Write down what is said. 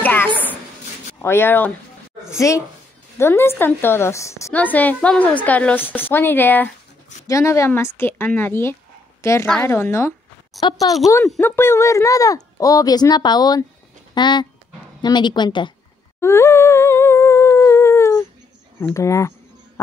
Yes. ¿Oyeron? Sí. ¿Dónde están todos? No sé, vamos a buscarlos. Buena idea. Yo no veo más que a nadie. Qué raro, ¿no? ¡Apagón! ¡No puedo ver nada! Obvio, es un apagón. Ah, no me di cuenta.